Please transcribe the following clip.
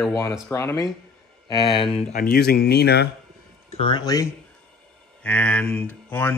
One Astronomy, and I'm using Nina currently, and on